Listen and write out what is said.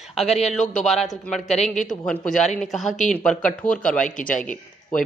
अगर यह लोग दोबारा अतिक्रमण करेंगे तो भुवन पुजारी ने कहा कि इन पर कठोर कार्रवाई की जाएगी। वहीं।